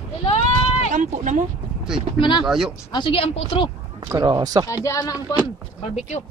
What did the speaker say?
Eloy! Ampo na mo. Mana? Kayo. Ah, sige, ampo tro. Karasa. Kadya na ang kuan, barbecue.